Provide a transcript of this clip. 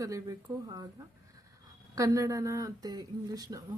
ಕಲಿಬೇಕು. ಆಗ ಕನ್ನಡನ ಮತ್ತು ಇಂಗ್ಲೀಷ್ನ.